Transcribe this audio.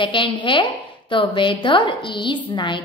Second है the weather is neither.